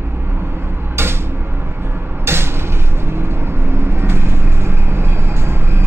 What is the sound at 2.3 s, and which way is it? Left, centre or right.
Vehicle, right.